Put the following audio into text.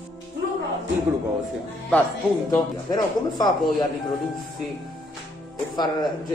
Glucosio. Il glucosio. Basta, punto. Però come fa poi a riprodursi e far